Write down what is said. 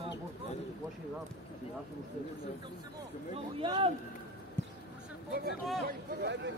Кога ще играят? Играят въобще.